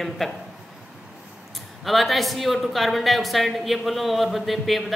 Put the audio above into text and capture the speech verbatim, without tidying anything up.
तक। अब आता है C O two carbon dioxide. ये फलों और पेय।